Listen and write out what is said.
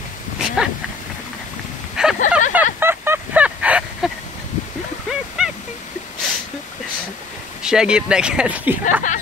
Segít neked ki!